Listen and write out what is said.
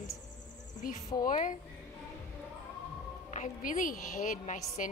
Before, I really hid my sin.